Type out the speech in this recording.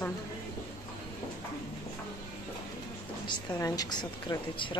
Ресторанчик с открытой террасой.